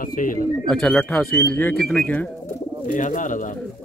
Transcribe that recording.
अच्छा, लट्ठा सील ये कितने के हैं? ये 1000 1000।